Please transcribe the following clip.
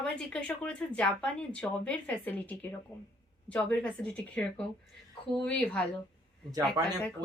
সবাই জিজ্ঞাসা করেছো জাপানে জবের ফ্যাসিলিটি কিরকম। জবের ফ্যাসিলিটি কিরকম? খুবই ভালো। জাপানে।